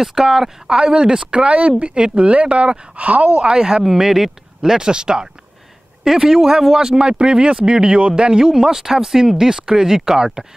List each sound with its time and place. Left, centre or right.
0.0 s speech: centre
0.7 s speech: right
3.3 s speech: centre
3.8 s speech: centre